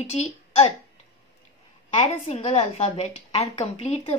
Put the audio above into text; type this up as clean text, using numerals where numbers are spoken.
T, ut. Add a single alphabet and complete the